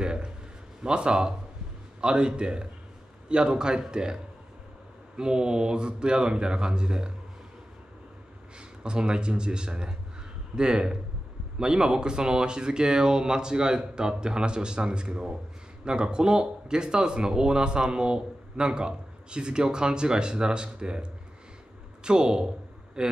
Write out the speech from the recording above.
朝歩いて宿帰って、もうずっと宿みたいな感じで、そんな一日でしたね。で、今僕その日付を間違えたって話をしたんですけど、なんかこのゲストハウスのオーナーさんもなんか日付を勘違いしてたらしくて、今日、